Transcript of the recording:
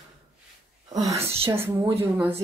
Сейчас в моде у нас.